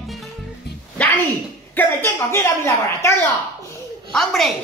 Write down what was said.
¡Dani! ¡Que me tengo que ir a mi laboratorio! ¡Hombre!